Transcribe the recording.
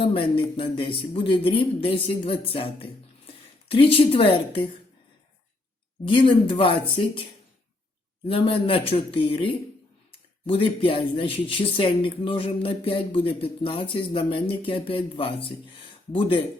Знаменник на 10. Буде дріб 10 двадцятих. 3 четвертих ділимо 20 на 4, буде 5. Значить, чисельник множимо на 5, буде 15, знаменник опять 20. Буде.